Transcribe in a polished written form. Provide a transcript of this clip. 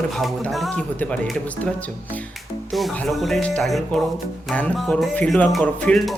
ভাবো তাহলে কি হতে পারে, এটা বুঝতে পারছো তো? ভালো করে স্ট্রাগল করো, মেহনত করো, ফিল্ড ওয়ার্ক করো। ফিল্ড।